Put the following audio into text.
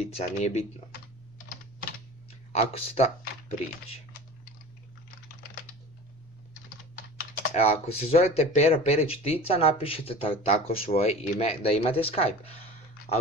Tica, nije bitno. Ako se ta priče. Evo, ako se zovete Pero Perić Tica, napišite tako svoje ime da imate Skype.